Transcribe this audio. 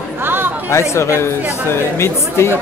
Méditer.